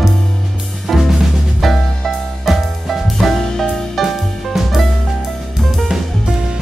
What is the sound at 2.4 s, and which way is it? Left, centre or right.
Music, centre.